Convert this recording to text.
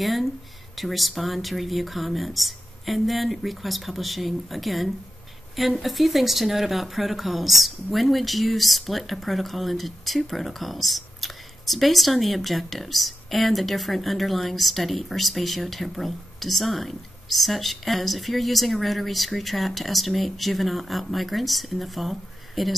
Again, to respond to review comments, and then request publishing again. And a few things to note about protocols. When would you split a protocol into two protocols? It's based on the objectives and the different underlying study or spatiotemporal design, such as if you're using a rotary screw trap to estimate juvenile outmigrants in the fall, it is